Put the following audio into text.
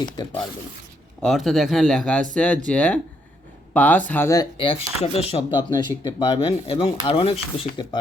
শিখতে পারবেন। অর্থাৎ এখানে লেখা আছে যে 5100টা শব্দ আপনারা শিখতে পারবেন এবং আরও অনেক শব্দ শিখতে পারবেন।